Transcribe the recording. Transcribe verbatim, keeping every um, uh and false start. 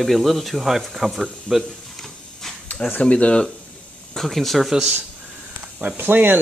Maybe a little too high for comfort, but that's gonna be the cooking surface. My plan